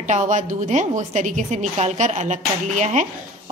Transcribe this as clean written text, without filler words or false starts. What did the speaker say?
फटा हुआ दूध है वो इस तरीके से निकाल कर अलग कर लिया है।